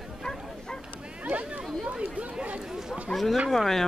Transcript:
Je ne vois rien.